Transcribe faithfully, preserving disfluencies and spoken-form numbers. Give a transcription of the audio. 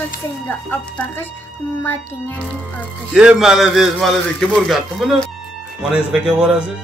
Senga oppoq qish, himmatingga ming olqish. E, молодец, молодец. Kim o'rgatdi buni? Onangiz qayerga borasiz?